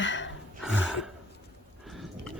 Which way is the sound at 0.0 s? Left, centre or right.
Left.